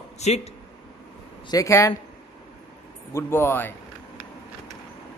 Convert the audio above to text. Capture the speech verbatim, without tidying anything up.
Sit, shake hand, good boy.